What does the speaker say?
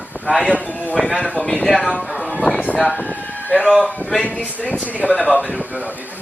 Kayang bumuhay na ng pamilya, no? Itong pag-isda. Pero 20 strings, hindi ka ba nababaliw doon, no? Dito.